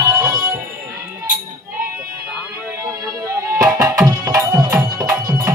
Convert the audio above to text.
(no speech)